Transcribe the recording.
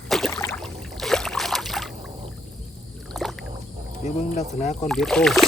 เดี๋ยวเบิ่งลักษณะก่อนเบ็ดโต